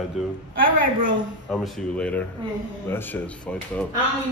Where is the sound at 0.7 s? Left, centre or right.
Right.